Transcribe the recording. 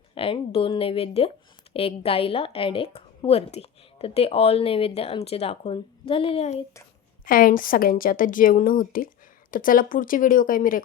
And दोन नैवेद्य, एक गाईला अँड एक वरती. तर ते ऑल नैवेद्य आमचे दाखवून झालेले आहेत अँड सगळ्यांचे आता जेवणं होतील. तर चला, पुढचे व्हिडिओ काही मी.